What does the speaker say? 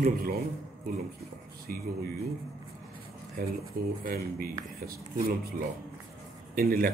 Coulomb's law, Coulomb's law, Coulombs, Coulomb's law in.